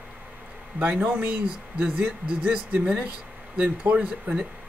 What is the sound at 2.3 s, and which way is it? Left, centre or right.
Speech, centre.